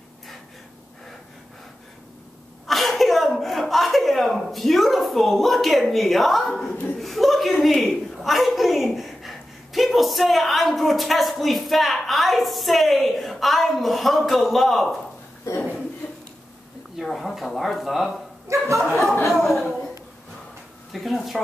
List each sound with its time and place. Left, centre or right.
2.6 s a woman's voice: centre
17.0 s speech: centre
18.5 s speech: right
19.2 s speech: centre
20.9 s speech: centre